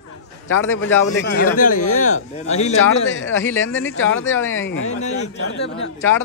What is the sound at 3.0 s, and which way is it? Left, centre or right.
Speech, left.